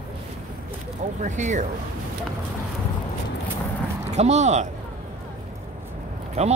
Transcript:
Over here. Come on. Come